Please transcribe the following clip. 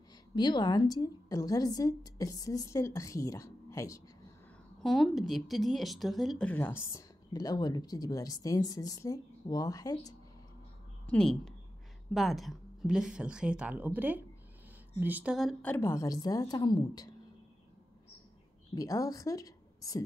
بيبقى عندي الغرزة السلسلة الأخيرة هي. هون بدي ابتدي اشتغل الراس. بالأول ببتدي بغرزتين سلسلة، 1 2، بعدها بلف الخيط على الإبرة، بدي اشتغل 4 غرزات عمود بآخر سلسلة.